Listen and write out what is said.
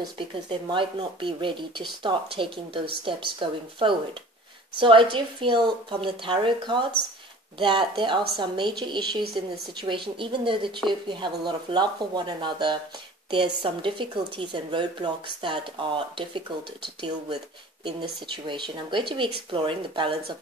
Because they might not be ready to start taking those steps going forward. So I do feel from the tarot cards that there are some major issues in the situation. Even though the two of you have a lot of love for one another, there's some difficulties and roadblocks that are difficult to deal with in this situation. I'm going to be exploring the balance of